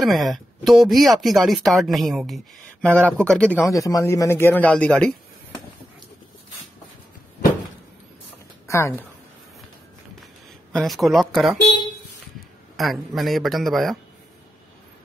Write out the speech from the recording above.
में है तो भी आपकी गाड़ी स्टार्ट नहीं होगी। मैं अगर आपको करके दिखाऊं, जैसे मान लीजिए मैंने गियर में डाल दी गाड़ी एंड मैंने इसको लॉक करा एंड मैंने ये बटन दबाया।